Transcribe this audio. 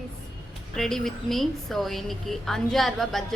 Ready with me. So இன்னைக்கு 5000 ரூபாய் budget.